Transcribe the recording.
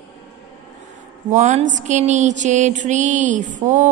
Once के नीचे 3, 4।